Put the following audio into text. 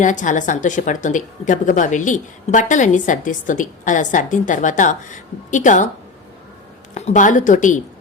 చాలా సంతోషపడుతుంది. గబగబా వెళ్లి బట్టలన్నీ సర్దిస్తుంది. అలా సర్దిన తర్వాత ఇక బాలుతోటి,